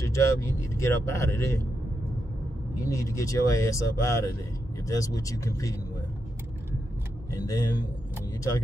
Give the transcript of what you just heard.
Your job, you need to get up out of there. You need to get your ass up out of there if that's what you're competing with. And then when you're talking